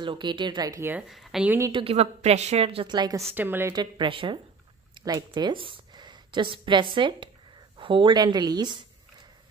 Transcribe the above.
Located right here, and you need to give a pressure, just like a stimulated pressure, like this. Just press it, hold and release.